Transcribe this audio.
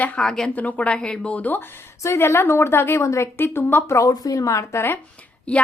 ಹಾಗೆ ಅಂತನೂ ಕೂಡ ಹೇಳ್ಬಹುದು. ಸೊ ಇದೆಲ್ಲ ನೋಡಿದಾಗ ಈ ಒಂದು ವ್ಯಕ್ತಿ ತುಂಬಾ ಪ್ರೌಡ್ ಫೀಲ್ ಮಾಡ್ತಾರೆ.